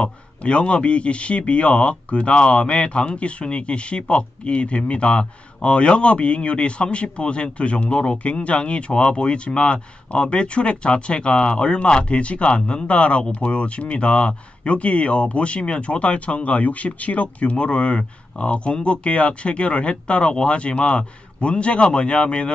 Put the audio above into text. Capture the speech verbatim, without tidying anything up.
영업이익이 십이억, 그 다음에 당기순이익이 십억이 됩니다. 어, 영업이익률이 삼십 퍼센트 정도로 굉장히 좋아 보이지만 어, 매출액 자체가 얼마 되지가 않는다라고 보여집니다. 여기 어, 보시면 조달청과 육십칠억 규모를 어, 공급계약 체결을 했다라고 하지만 문제가 뭐냐면은